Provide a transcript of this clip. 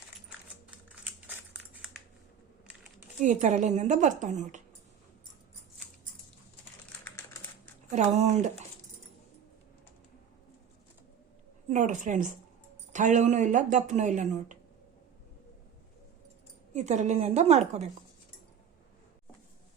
ಈ ಥರಲಿಂದ ಬರ್ತಾವೆ ನೋಡಿರಿ ರೌಂಡ್. ನೋಡಿರಿ ಫ್ರೆಂಡ್ಸ್, ತೆಳ್ಳಗೂ ಇಲ್ಲ ದಪ್ಪನೂ ಇಲ್ಲ ನೋಡಿರಿ. ಈ ಥರಲಿಂದ ಮಾಡ್ಕೋಬೇಕು.